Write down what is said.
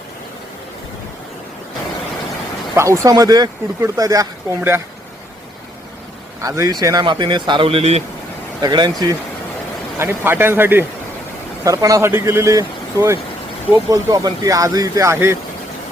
पावसामध्ये कुडकुडता त्या कोंबड्या. आजही शेणा मातीने सारवलेली दगडांची आणि फाट्यांसाठी सरपणासाठी केलेली सोय, कोप बोलतो आपण, ती आजही इथे आहे.